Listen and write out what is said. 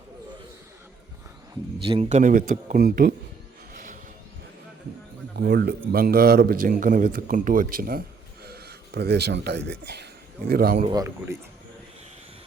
జింకను వెతుక్కుంటూ, గోల్డ్ బంగారపు జింకను వెతుక్కుంటూ వచ్చిన ప్రదేశం ఉంటా ఇది. ఇది రాముల వారి గుడి.